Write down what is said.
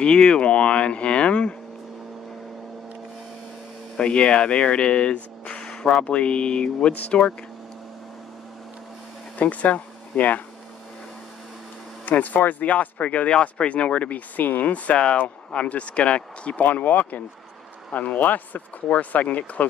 View on him. But yeah, there it is. Probably wood stork. I think so. Yeah. And as far as the osprey go, the osprey's nowhere to be seen, so I'm just gonna keep on walking. Unless, of course, I can get close.